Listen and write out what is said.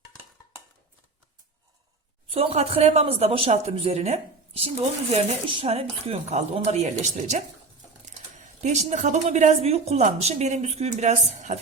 Son kat kremamızı da boşalttım üzerine. Şimdi onun üzerine 3 tane bisküvim kaldı. Onları yerleştireceğim. Ben şimdi kabımı biraz büyük kullanmışım. Benim bisküvim biraz hafif.